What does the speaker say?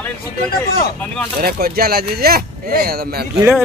ఒరే కొంచెం అది.